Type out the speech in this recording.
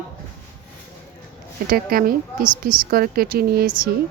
এটাকে আমি piece piece করে কেটে নিয়েছি।